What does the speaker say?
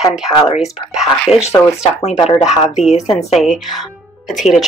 10 calories per package, so it's definitely better to have these than, say, potato